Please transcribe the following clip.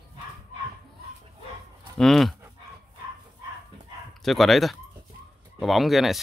Ừ. Chơi quả đấy thôi. Quả bóng kia này.